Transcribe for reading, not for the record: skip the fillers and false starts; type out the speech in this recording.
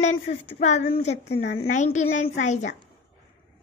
నేను fifth problem చెప్తున్నాను. 99 5 జా.